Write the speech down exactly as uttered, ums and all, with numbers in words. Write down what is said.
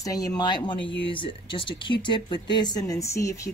Then you might want to use just a Q-tip with this and then see if you